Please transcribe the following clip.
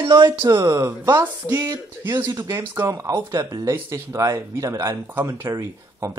Leute, was geht? Hier ist YouTube Gamescom auf der PlayStation 3 wieder mit einem Commentary vom